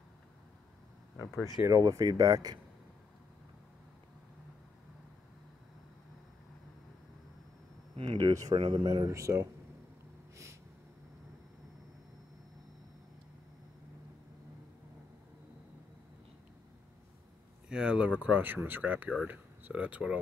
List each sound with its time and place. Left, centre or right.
1.1 s speech: left
1.6 s speech: right
8.0 s speech: right
8.3 s speech: right
8.5 s speech: right
9.1 s speech: right
10.3 s a sound: right
17.6 s speech: centre